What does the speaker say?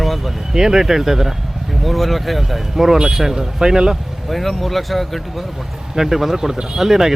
ಬಂದಿದೆ. ಏನು ರೇಟ್ ಹೇಳ್ತಾ ಇದ್ದೀರಾ? ಈಗ 3.5 ಲಕ್ಷ ಹೇಳ್ತಾ ಇದ್ದೀವಿ. 3.5 ಲಕ್ಷ ಹೇಳ್ತಾರೆ. ಫೈನಲ್ಲು? ಫೈನಲ್ 3 ಲಕ್ಷ ಗಂಟೆ ಬಂದರೆ ಕೊಡ್ತೀವಿ. ಗಂಟೆಗೆ ಬಂದರೆ ಕೊಡ್ತೀರಾ? ಅಲ್ಲೇನಾಗಿದೆ?